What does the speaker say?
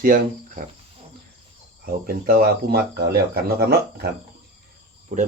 สี่ยงครับ เอาเป็นตะว่าผู้มักก็แล้วกันเนาะครับเนาะครับ ผู้ใด